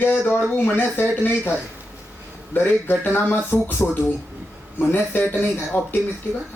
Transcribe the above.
જગ્યાએ દોડવું મને સેટ નહીં થાય. દરેક ઘટનામાં સુખ શોધવું મને સેટ નહીં થાય. ઓપ્ટિમિસ્ટિક.